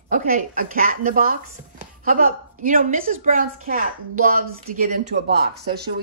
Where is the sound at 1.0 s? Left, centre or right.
Right.